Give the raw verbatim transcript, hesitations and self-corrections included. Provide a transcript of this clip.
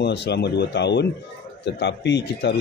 Selama dua tahun, tetapi kita harus.